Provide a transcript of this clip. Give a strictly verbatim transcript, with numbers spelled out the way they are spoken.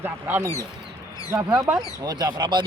જાફરાનું છે. જાફરાબાદ. હવે જાફરાબાદ.